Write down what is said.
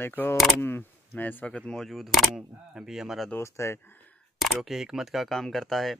मैं इस वक्त मौजूद हूँ, अभी हमारा दोस्त है जो कि हिकमत का काम करता है।